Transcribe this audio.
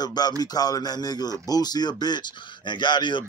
About me calling that nigga Boosie a bitch and Gotti a